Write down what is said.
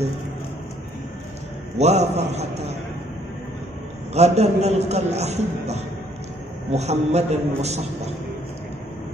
Wa farhata ghadan nalqal ahibbah Muhammadan wa sahbah.